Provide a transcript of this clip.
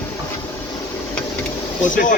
Все.